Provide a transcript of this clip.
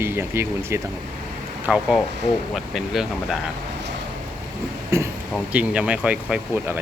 อย่างที่คุณคิดนะครับ เขาก็โอ้อวดเป็นเรื่องธรรมดา ของจริงจะไม่ค่อยพูดอะไร